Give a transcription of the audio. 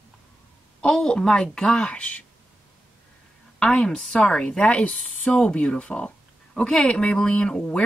Oh my gosh. I am sorry. That is so beautiful. Okay, Maybelline, where